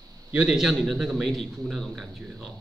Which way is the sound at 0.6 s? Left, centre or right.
Centre.